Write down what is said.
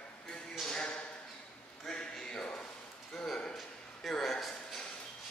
Good heel, Rex. Good heel. Good. Here, Rex.